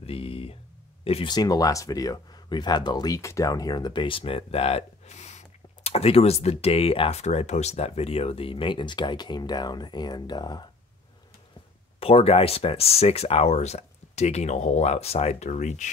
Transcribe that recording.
If you've seen the last video, we've had the leak down here in the basement that I think it was the day after I posted that video, the maintenance guy came down and poor guy spent 6 hours digging a hole outside to reach.